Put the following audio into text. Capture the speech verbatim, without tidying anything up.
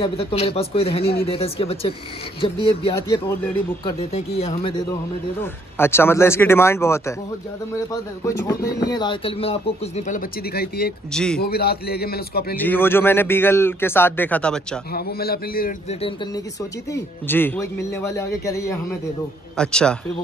अभी तक तो मेरे पास कोई रहने नहीं देता इसके बच्चे। जब भी ये ब्याती है तो ऑलरेडी बुक कर देते हैं कि ये हमें दे दो, हमें दे दो। अच्छा, मतलब इसकी डिमांड बहुत है, बहुत ज़्यादा। मेरे पास कोई छोड़ता ही नहीं है। रात कल मैं आपको कुछ दिन पहले बच्ची दिखाई थी एक, जी, वो भी रात ले गए, मैंने उसको अपने लिए जी, वो जो मैंने बीगल के साथ देखा था बच्चा, हाँ, वो मैंने अपने लिए रिटेन करने की सोची थी जी, वो एक मिलने वाले आगे कह रही है हमें दे दो। अच्छा। फिर वो।